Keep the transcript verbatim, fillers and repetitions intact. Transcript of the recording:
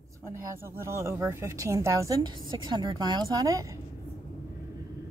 This one has a little over fifteen thousand six hundred miles on it.